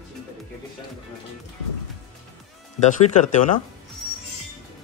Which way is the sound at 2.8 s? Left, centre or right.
Left.